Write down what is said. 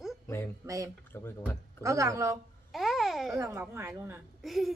Mềm. Mềm. Có gân luôn. Có gân bọc ngoài luôn nè.